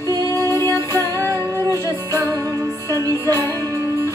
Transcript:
Peux rien faire, je sens sa misère.